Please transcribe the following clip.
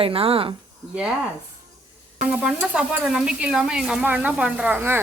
S. நாங்கள் பண்ண சாப்பாடு நம்பிக்கை இல்லாமல் எங்கள் அம்மா என்ன பண்ணுறாங்க?